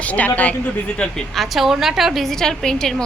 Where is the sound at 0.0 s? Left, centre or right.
Left.